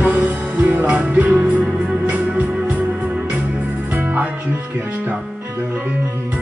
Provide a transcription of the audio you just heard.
What will I do? I just can't stop loving you.